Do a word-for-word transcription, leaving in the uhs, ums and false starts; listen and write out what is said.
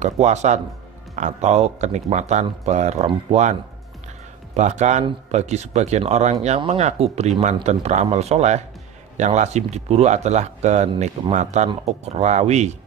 Kekuasaan atau kenikmatan perempuan. Bahkan bagi sebagian orang yang mengaku beriman dan beramal soleh, yang lazim diburu adalah kenikmatan ukhrawi.